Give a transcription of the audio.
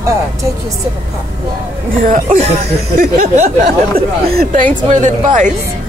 Take your sip of pop. Yeah. Thanks for the advice.